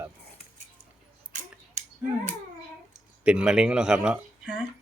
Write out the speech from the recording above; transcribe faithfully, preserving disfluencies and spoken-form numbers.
อืม เป็นมะเร็งเนาะครับเนาะ ฮะ